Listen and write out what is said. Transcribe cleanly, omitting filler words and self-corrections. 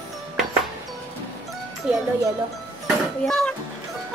Yellow, yellow.